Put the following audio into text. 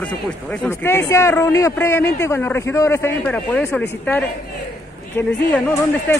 Presupuesto. Eso es lo que Usted se ha reunido previamente con los regidores también para poder solicitar que les digan, ¿no?, dónde está.